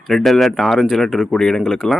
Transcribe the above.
Red alert, orange alert இருக்கக்கூடிய இடங்களுக்கெல்லாம்.